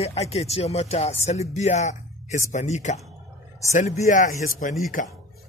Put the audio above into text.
Ake ce mata Salvia hispanica. Salvia hispanica.